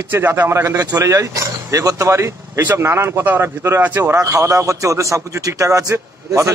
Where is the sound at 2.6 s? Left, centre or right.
Right.